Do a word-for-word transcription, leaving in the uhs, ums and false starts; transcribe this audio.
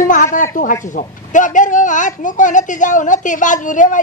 હાથ તું હાચી છો. તો બેરો હાથ મૂકો, નથી જાવ, નથી બાજુ રેવાય.